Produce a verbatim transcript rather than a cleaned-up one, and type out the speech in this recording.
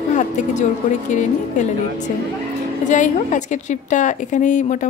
হাত থেকে জোর করে কেড়ে নিয়ে ফেলে দিচ্ছে। যাই হোক, আজকের ট্রিপটা এখানেই মোটামুটি।